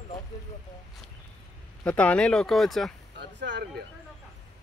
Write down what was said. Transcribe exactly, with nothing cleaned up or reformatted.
താനേ ലോക്കോ വെച്ചാ. അത് സാറില്ല.